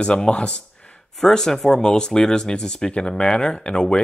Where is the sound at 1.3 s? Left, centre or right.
Centre.